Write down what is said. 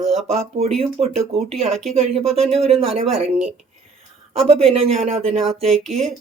അപ്പോൾ ആ പൊടിയുപ്പിട്ട് കൂട്ടി ഇളക്കി കഴിഞ്ഞപ്പോൾ തന്നെ ഒരു നനവിറങ്ങി. അപ്പോൾ പിന്നെ ഞാൻ അതിനകത്തേക്ക്